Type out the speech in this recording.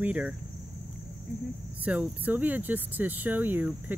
Sweeter. So Sylvia, just to show you, picked